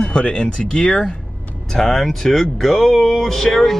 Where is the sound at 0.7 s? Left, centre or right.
Centre.